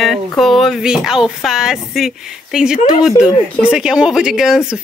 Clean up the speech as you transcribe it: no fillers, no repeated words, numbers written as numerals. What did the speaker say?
Couve, alface, tem de tudo. Isso aqui é um ovo de ganso.